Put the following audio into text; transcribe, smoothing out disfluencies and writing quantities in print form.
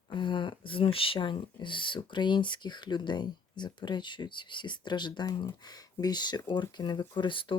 знущань з українських людей. Заперечуються всі страждання. Більше орки не використовують.